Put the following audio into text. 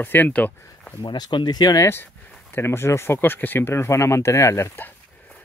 En buenas condiciones, tenemos esos focos que siempre nos van a mantener alerta.